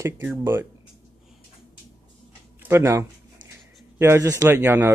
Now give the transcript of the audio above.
Kick your butt. But no. Yeah, just letting y'all know.